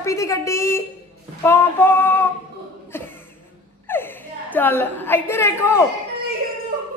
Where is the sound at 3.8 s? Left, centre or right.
Centre.